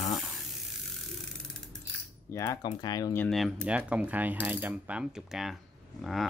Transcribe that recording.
Đó. Giá công khai luôn nha anh em, giá công khai 280k. Đó.